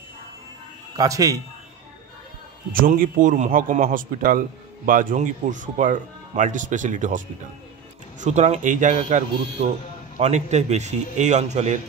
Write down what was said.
কাছেই জঙ্গিপুর মহকুমা হসপিটাল বা জঙ্গিপুর super multispeciality hospital. সুতরাং এই জায়গাকার গুরুত্ব অনেকটাই বেশি এই অঞ্চলের।